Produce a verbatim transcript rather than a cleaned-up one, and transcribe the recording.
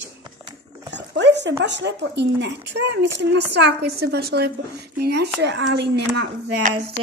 Ovdje se baš lepo i ne čuje, mislim na svakoj se baš lepo i ne čuje, ali nema veze.